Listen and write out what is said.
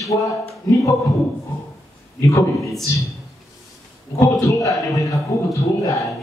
Niko kuko niko bimeze, uko ubutungane bureka kuba ubutungane.